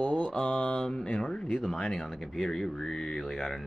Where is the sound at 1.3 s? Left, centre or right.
Centre.